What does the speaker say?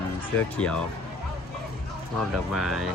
เสื้อเขียว มอบดอกไม้